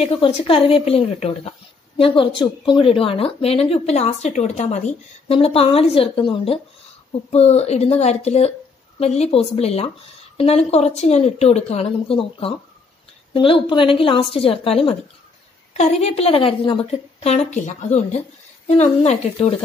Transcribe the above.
ഇതിലേക്ക് കുറച്ച് കറിവേപ്പിലയും കൂടി ഇട്ട് കൊടുക്കാം. ഞാൻ കുറച്ച് ഉപ്പും കൂടി ഇടുവാണ്. വേണമെങ്കിൽ ഉപ്പ് ലാസ്റ്റ് ഇട്ട് കൊടുത്താൽ മതി. നമ്മൾ പാല് ചേർക്കുന്നതുകൊണ്ട് ഉപ്പ് ഇടുന്ന കാര്യത്തിൽ വലിയ പോസിബിൾ ഇല്ല. എന്നാലും കുറച്ച് ഞാൻ ഇട്ട് കൊടുക്കുകയാണ്. നമുക്ക് നോക്കാം. നിങ്ങൾ ഉപ്പ് വേണമെങ്കിൽ ലാസ്റ്റ് ചേർത്താലും മതി. കറിവേപ്പിലയുടെ കാര്യത്തിൽ നമുക്ക് കണക്കില്ല, അതുകൊണ്ട് ഞാൻ നന്നായിട്ട് ഇട്ട് കൊടുക്കാം.